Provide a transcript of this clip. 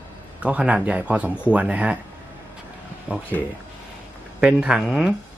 ก็ขนาดใหญ่พอสมควรนะฮะ โอเค เป็นถัง